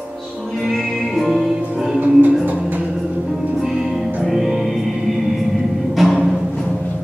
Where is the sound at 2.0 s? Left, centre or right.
Right.